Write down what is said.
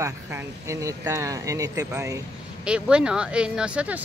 Trabajan en este país? Bueno, nosotros.